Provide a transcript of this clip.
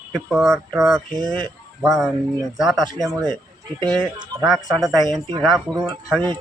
Tipper, truck हे जात असल्यामुळे तिथे राख सांडत आहे आणि ती राख उडून हवेत.